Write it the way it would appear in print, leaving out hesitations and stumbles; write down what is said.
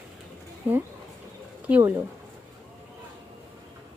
হ্যাঁ, কি হলো?